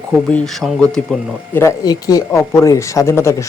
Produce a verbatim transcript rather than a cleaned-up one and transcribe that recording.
খুবই সঙ্গতিপূর্ণ। এরা একে অপরের স্বাধীনতাকে।